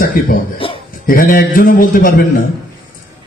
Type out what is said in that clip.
চাকরি পাওয়া যায়। এখানে একজনও বলতে পারবেন না।